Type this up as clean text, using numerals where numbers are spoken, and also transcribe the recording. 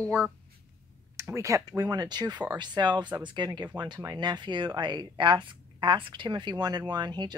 We wanted two for ourselves. I was going to give one to my nephew. I asked him if he wanted one. He